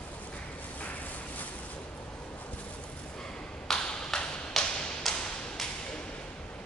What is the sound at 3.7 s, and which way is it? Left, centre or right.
Tap, left.